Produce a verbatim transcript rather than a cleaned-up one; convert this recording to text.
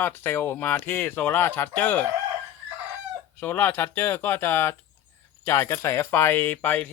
เซลล์มาที่ solar charger solar charger ก็จะ จ่ายกระแสไฟไป